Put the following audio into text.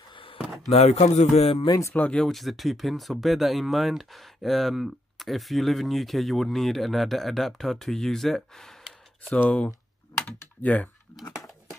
Now it comes with a mains plug here, which is a 2-pin, so bear that in mind. If you live in UK, you would need an adapter to use it. So yeah.